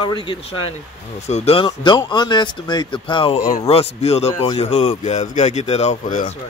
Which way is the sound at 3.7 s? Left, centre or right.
Left.